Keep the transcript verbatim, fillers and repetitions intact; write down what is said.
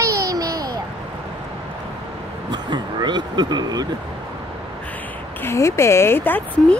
Me. Rude. K B, that's me.